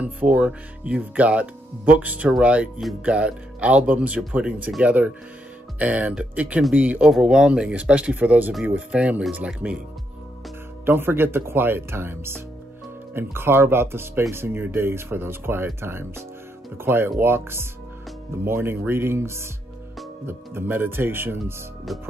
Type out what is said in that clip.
For, you've got books to write, you've got albums you're putting together, and it can be overwhelming, especially for those of you with families like me. Don't forget the quiet times and carve out the space in your days for those quiet times. The quiet walks, the morning readings, the meditations, the